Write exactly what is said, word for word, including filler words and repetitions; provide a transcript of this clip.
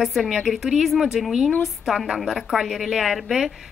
Questo è il mio agriturismo Genuinus, sto andando a raccogliere le erbe.